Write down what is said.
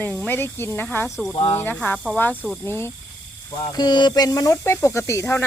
หนึ่งไม่ได้กินนะคะ สูตรนี้นะคะ เพราะว่าสูตรนี้ คือเป็นมนุษย์ไม่ปกติเท่านั้น